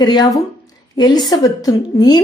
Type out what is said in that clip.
சகரியாவும் எலிசபெத்தும்.